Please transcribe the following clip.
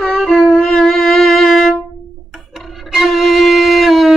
(no speech)